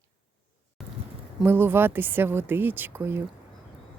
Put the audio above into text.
Милуватися водичкою.